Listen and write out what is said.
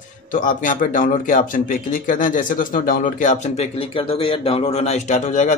तो आप यहाँ पे डाउनलोड के ऑप्शन पे क्लिक कर दें। जैसे दोस्तों डाउनलोड के ऑप्शन पे क्लिक कर दोगे, यह डाउनलोड होना स्टार्ट हो जाएगा।